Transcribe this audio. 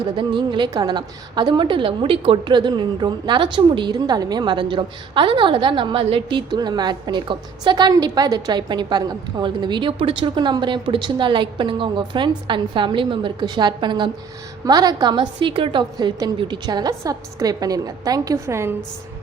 நீங்களே காணலாம். அது மட்டும் இல்லை, முடி கொட்டுறதும் நின்றும், நரைச்ச முடி இருந்தாலுமே மறைஞ்சிரும். அதனால தான் நம்ம அதில் டீ தூள் நம்ம ஆட் பண்ணியிருக்கோம். ஸோ கண்டிப்பாக இதை ட்ரை பண்ணி பாருங்கள். உங்களுக்கு இந்த வீடியோ பிடிச்சிருக்கும் நம்புறேன். பிடிச்சிருந்தா லைக் பண்ணுங்கள், உங்கள் friends and family மெம்பருக்கு share பண்ணுங்கள். மறக்காமல் secret of health and beauty சேனலை சப்ஸ்கிரைப் பண்ணிடுங்க. Thank you friends.